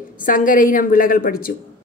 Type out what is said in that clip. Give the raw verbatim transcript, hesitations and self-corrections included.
സങ്കരയിനം വിളകൾ പഠിച്ചു.